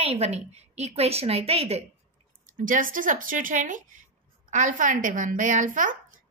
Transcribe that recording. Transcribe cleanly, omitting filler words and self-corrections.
ఇవ్వని ఈక్వేషన్ అయితే ఇదే. జస్ట్ సబ్స్టిట్యూట్ చేయండి. ఆల్ఫా అంటే 1 బై ఆల్ఫా.